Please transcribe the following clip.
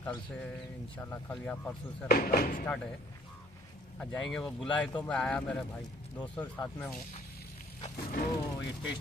कल से इंशाल्लाह, कल या परसों से रमज़ान स्टार्ट है, आज जाएंगे। वो बुलाए तो मैं आया, मेरे भाई दोस्तों के साथ में हूँ। तो ये।